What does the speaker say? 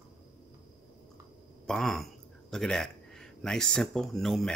Bong. Look at that. Nice, simple, no mess.